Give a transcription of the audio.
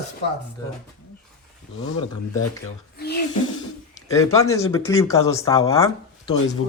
Spadł. Dobra, tam dekel. Plan jest, żeby klimka została. To jest w